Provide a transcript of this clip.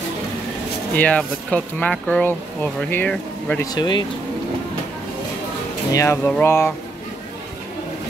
You have the cooked mackerel over here, ready to eat. And you have the raw.